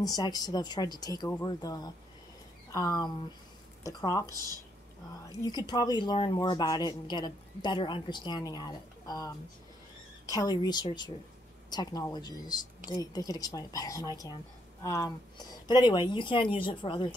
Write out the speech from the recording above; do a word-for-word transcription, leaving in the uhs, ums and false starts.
Insects that have tried to take over the um, the crops. Uh, you could probably learn more about it and get a better understanding at it. Um, Kelly Research Technologies, they, they could explain it better than I can. Um, but anyway, you can use it for other